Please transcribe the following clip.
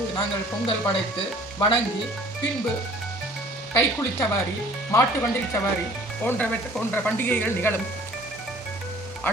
நாங்கள் பொங்கல் படைத்து வணங்கி பின்பு கைக்குழி சவாரி, மாட்டு வண்டி சவாரி போன்ற பண்டிகைகள் நிகழும்.